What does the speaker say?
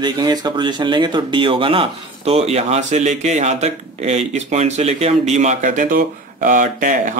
देखेंगे इसका प्रोजेक्शन लेंगे तो डी होगा ना, तो यहां से लेके यहां तक, इस पॉइंट से लेके हम डी मार्क करते हैं, तो